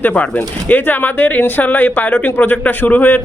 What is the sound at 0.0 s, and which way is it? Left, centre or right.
Speech, left.